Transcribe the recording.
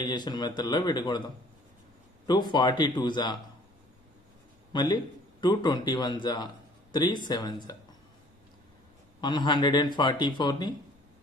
మెథడ్లో విడగొడదాం. 2 42 జా, మళ్ళీ 2 21 జా, 3 7 జా. 144ని.